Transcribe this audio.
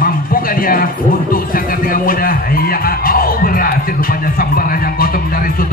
Mampukah dia untuk Saka Tiga Muda? Ya, oh, berhasil rupanya sambaran yang kosong dari.